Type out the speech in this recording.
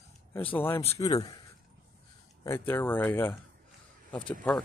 There's the Lime scooter right there where I left it parked.